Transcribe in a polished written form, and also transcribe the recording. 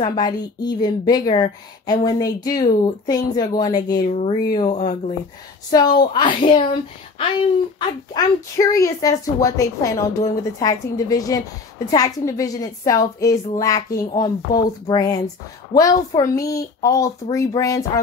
Somebody even bigger, and when they do, things are going to get real ugly. So I'm curious as to what they plan on doing with the tag team division. The tag team division itself is lacking on both brands. Well, for me, all three brands are